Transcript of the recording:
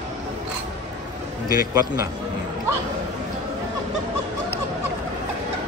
Dinikwat na.